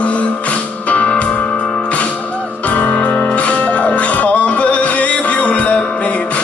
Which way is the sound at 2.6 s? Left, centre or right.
Left.